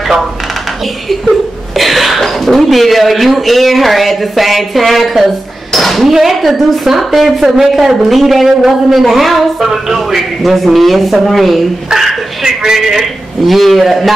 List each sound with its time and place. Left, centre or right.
1.8 s a woman's voice: centre
11.9 s speech: centre
13.5 s a woman's voice: centre